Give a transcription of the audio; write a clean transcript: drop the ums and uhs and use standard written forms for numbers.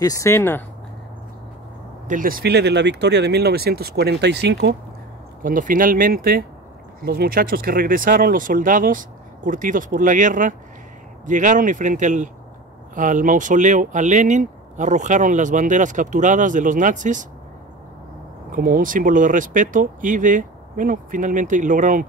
Escena del desfile de la Victoria de 1945, cuando finalmente los muchachos que regresaron, los soldados curtidos por la guerra, llegaron y frente al mausoleo a Lenin arrojaron las banderas capturadas de los nazis como un símbolo de respeto y de, bueno, finalmente lograron.